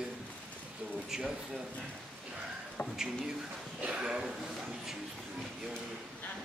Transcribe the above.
Того часа ученик взял нечистую Еву.